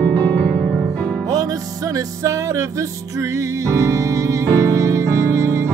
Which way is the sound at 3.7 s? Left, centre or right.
Right.